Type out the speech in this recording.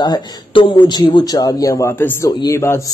है तो मुझे वो चाबियां वापस दो। ये बात।